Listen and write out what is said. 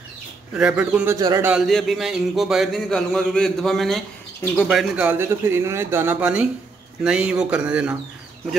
Rabbit को उनका चारा डाल दिया। अभी मैं इनको बाहर नहीं निकालूंगा क्योंकि एक दफ़ा मैंने इनको बाहर निकाल दिया तो फिर इन्होंने दाना पानी नहीं वो करने देना। मुझे।